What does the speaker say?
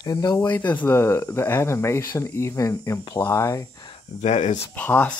In no way does the animation even imply that it's possible.